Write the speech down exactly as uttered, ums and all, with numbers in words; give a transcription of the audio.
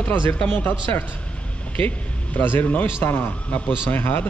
O traseiro está montado certo, ok? O traseiro não está na, na posição errada.